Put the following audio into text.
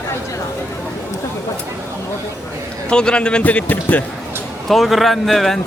Tol Grande Vente gitti bitti. Tol Grande Vente.